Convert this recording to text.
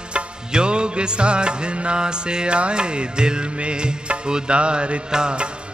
योग साधना से आए दिल में उदारता।